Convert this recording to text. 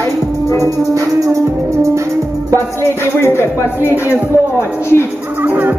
Последний выход, последнее слово, чип.